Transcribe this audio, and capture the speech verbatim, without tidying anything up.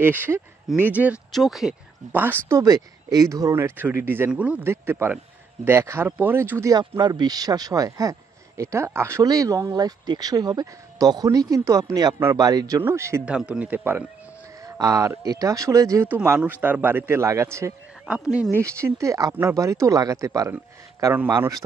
এসে নিজের চোখে বাস্তবে এই ধরনের থ্রিডি ডিজাইনগুলো দেখতে পারেন। দেখার পরে যদি আপনার বিশ্বাস হয়, হ্যাঁ এটা আসলেই লং লাইফ টেকসই হবে, তখনই কিন্তু আপনি আপনার বাড়ির জন্য সিদ্ধান্ত নিতে পারেন। আর এটা আসলে যেহেতু মানুষ তার বাড়িতে লাগাচ্ছে, আপনি নিশ্চিন্তে আপনার বাড়িতেও লাগাতে পারেন, কারণ মানুষ।